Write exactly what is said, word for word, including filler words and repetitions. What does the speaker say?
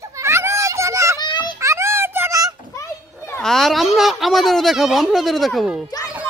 আর আমরা আমাদেরও দেখাবো, আপনাদেরও দেখাবো।